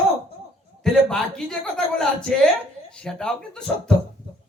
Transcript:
তাহলে বাকি যে কথাগুলো আছে সেটাও কিন্তু সত্য।